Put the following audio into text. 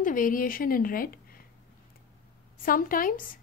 The variation in red. Sometimes